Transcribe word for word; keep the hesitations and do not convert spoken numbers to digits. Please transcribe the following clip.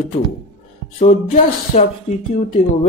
two. So just substituting.